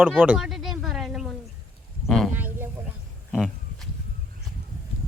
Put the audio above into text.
போடு போடு. போட்டுட்டேன் இப்போ 2 3. ம். நான் இல்லை போடுறேன். ம்.